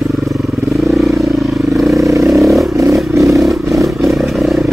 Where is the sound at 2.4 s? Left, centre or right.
Centre.